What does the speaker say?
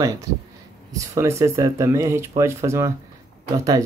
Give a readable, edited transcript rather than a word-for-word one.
Entra. E se for necessário também, a gente pode fazer uma tortadinha.